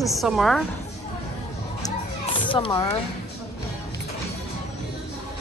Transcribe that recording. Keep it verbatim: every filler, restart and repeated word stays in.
Is summer. Summer.